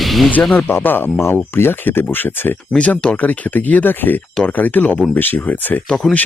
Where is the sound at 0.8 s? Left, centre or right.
Left.